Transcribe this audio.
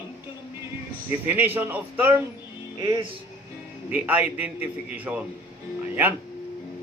Definition of term is the identification. Ayan.